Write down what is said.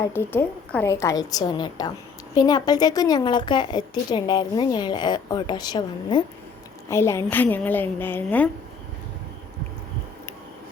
കാട്ടിയിട്ട് കുറേ കളിച്ചു കേട്ടോ. പിന്നെ അപ്പോഴത്തേക്കും ഞങ്ങളൊക്കെ എത്തിയിട്ടുണ്ടായിരുന്നു. ഞങ്ങൾ ഓട്ടോറിക്ഷ വന്ന് അതിലാണ് ഞങ്ങളുണ്ടായിരുന്നത്.